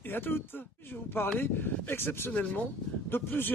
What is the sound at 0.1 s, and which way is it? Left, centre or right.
Speech, left.